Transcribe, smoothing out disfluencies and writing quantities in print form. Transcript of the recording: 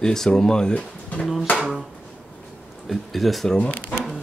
Is seroma, is it? Non-sterile. Is it seroma?